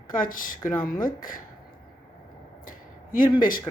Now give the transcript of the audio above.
Kaç gramlık? 25 gram.